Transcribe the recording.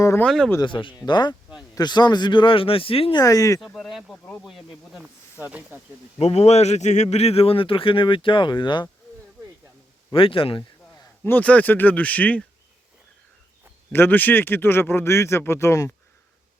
Нормально буде, Саш? Да? Конечно. Ти ж сам збираєш насіння і. Соберемо, попробуємо і будемо садити на слідуючий. Бо буває, що ці гібриди, вони трохи не витягують, да? Витягну. Витягнуть. Ну, це все для душі. Для душі, які теж продаються потім.